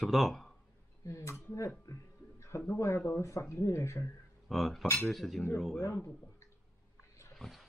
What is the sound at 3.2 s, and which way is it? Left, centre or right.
Speech, left.